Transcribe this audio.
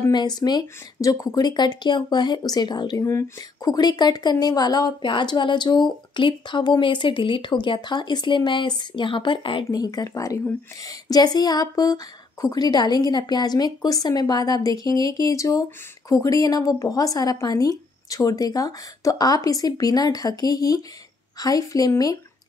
मैं इसमें जो खुखड़ी कट किया हुआ है उसे डाल रही हूँ। खुखड़ी कट करने वाला और प्याज वाला जो क्लिप था वो मेरे से डिलीट हो गया था, इसलिए मैं इस यहाँ पर ऐड नहीं कर पा रही हूँ। जैसे ही आप खुखड़ी डालेंगे ना प्याज में, कुछ समय बाद आप देखेंगे कि जो खुखड़ी है ना वो बहुत सारा पानी छोड़ देगा। तो आप इसे बिना ढके ही हाई फ्लेम में